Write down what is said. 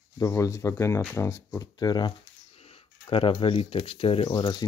Do Volkswagena Transportera, Caravelle T4 oraz